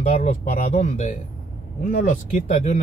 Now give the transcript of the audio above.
Mandarlos para dónde. Uno los quita de una.